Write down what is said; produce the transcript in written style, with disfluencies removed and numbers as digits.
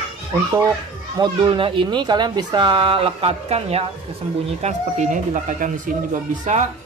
Untuk modulnya ini kalian bisa lekatkan ya, sembunyikan seperti ini, dilekatkan di sini juga bisa.